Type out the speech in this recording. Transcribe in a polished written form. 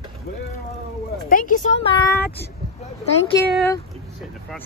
Thank you so much. Thank you. You can sit in the front.